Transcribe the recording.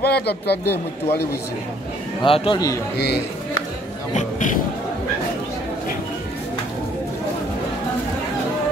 Bala tatutaddeemu tewali buzibu. Toliyo.